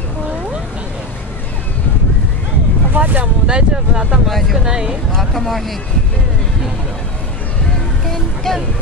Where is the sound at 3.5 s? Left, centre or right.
Centre.